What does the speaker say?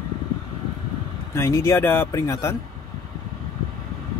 Nah, ini dia ada peringatan.